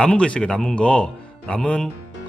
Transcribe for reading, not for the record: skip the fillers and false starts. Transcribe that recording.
남은 거 있어요. 남은 거. 남은.